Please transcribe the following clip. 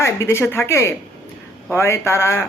বিদেশে থাকে, হয় তারা।